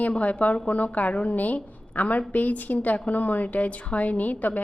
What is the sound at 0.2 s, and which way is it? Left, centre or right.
A woman's voice, left.